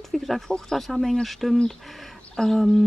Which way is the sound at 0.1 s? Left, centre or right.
Centre.